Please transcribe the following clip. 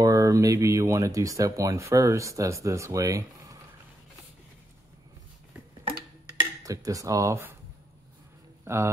Or maybe you want to do step one first, that's this way. Take this off.